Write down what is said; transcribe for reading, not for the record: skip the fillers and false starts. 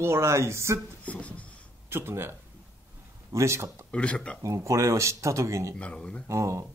ライス。そうそう。ちょっとね、嬉しかった。嬉しかった。うん、これを知った時に。なるほどね。うん。